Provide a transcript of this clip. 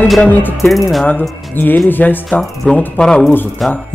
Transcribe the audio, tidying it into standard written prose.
Calibramento terminado e ele já está pronto para uso, tá?